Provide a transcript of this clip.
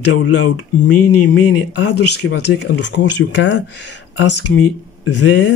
Download many, many other schematic, and of course you can ask me there.